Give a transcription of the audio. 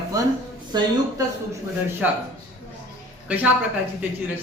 आपण संयुक्त सूक्ष्मदर्शक कशा प्रकारची त्याची रचना.